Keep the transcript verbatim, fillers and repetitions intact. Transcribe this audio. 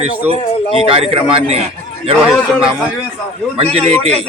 ఈ కార్యక్రమాన్ని నిర్వహిస్తున్నాము. మంచినీటి.